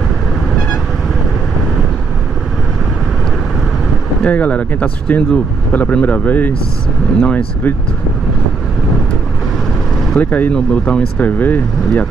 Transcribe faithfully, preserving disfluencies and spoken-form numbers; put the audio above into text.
E aí galera, quem tá assistindo pela primeira vez, não é inscrito, clica aí no botão inscrever e